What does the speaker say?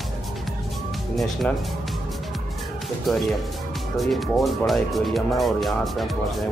National aquarium. तो ये बहुत बड़ा एक्वेरियम है और यहाँ पे हम पहुँच रहे हैं।